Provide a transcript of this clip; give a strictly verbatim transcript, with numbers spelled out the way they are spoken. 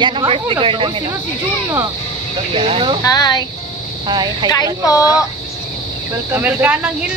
Yan ang birthday girl namin. Sino si Juna? Hi. Hi. Hi. Kain po. Welcome Amerikanang.